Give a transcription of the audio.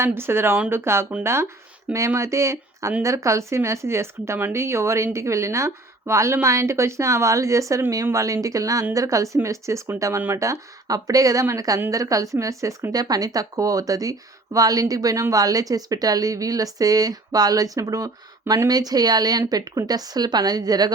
అనిపిస్తుంది. రౌండ్ కాకుండా మేమైతే అందరు కలిసి మెలిసి చేసుకుంటామండి. ఎవరింటికి వెళ్ళినా వాళ్ళు మా ఇంటికి వచ్చినా వాళ్ళు చేస్తారు, మేము వాళ్ళ ఇంటికి వెళ్ళినా అందరు కలిసి మెలిసి చేసుకుంటాం అనమాట. అప్పుడే కదా మనకు అందరు కలిసిమెలిసి చేసుకుంటే పని తక్కువ అవుతుంది. వాళ్ళ ఇంటికి పోయినాం వాళ్ళే చేసి పెట్టాలి, వీళ్ళు వస్తే వాళ్ళు వచ్చినప్పుడు మనమే చేయాలి అని పెట్టుకుంటే అస్సలు పని జరగదు.